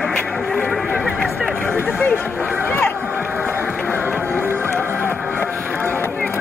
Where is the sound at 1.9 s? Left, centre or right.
Left.